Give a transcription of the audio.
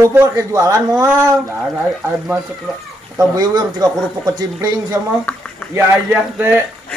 Kerupuk ke jualan moal. Nah, ayo masuk lah. Atau biwir juga kerupuk kecimpling sia mah. Ya aja teh.